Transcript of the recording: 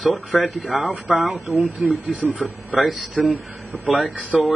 Sorgfältig aufbaut, unten mit diesem verpressten Black Soil.